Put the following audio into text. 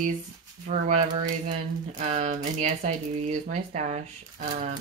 These for whatever reason. And yes, I do use my stash.